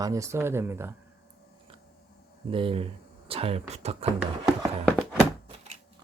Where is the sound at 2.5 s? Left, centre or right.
Right.